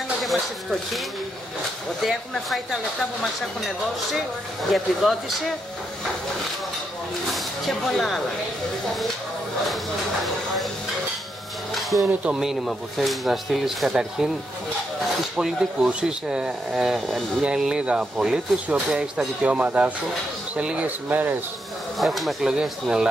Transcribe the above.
Ότι είμαστε φτωχοί, ότι έχουμε φάει τα λεφτά που μας έχουν δώσει για επιδότηση και πολλά άλλα. Ποιο είναι το μήνυμα που θέλεις να στείλεις καταρχήν στους πολιτικούς; Είσαι μια Ελληνίδα πολίτης η οποία έχει τα δικαιώματά σου. Σε λίγες ημέρες έχουμε εκλογές στην Ελλάδα.